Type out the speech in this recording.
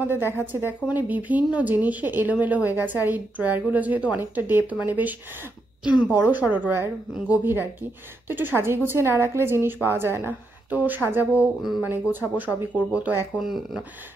তোমাদের দেখাচ্ছি, দেখো মানে বিভিন্ন জিনিসে এলোমেলো হয়ে গেছে। আর এই ড্রয়ারগুলো যেহেতু অনেকটা ডেপথ, মানে বেশ বড় সড়ো ড্রয়ার, গভীর আর কি, তো একটু সাজিয়ে গুছিয়ে না রাখলে জিনিস পাওয়া যায় না। তো সাজাবো মানে গোছাবো সবই করবো। তো এখন